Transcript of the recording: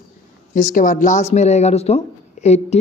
इसके बाद लास्ट में रहेगा दोस्तों 80।